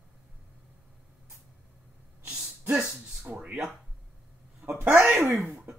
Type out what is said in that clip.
Just this screen. Apparently we.